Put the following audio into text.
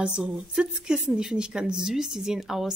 So Sitzkissen, die finde ich ganz süß. Die sehen aus